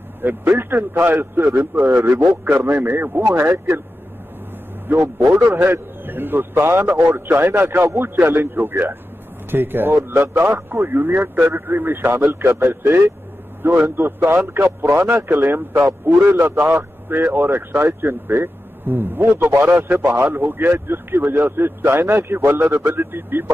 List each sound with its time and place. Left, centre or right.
0.2 s a man's voice: right
4.8 s a man's voice: right